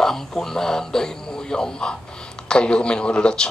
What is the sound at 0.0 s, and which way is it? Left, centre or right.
A man's voice, centre.